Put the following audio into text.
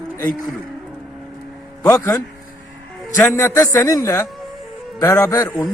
Ey kulum. Bakın, cennette seninle beraber olmuş.